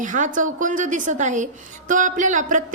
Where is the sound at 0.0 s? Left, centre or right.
Right.